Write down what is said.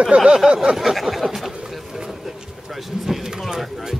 I probably shouldn't say anything, right?